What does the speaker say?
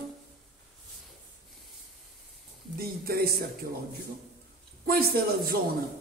Di interesse archeologico. Questa è la zona.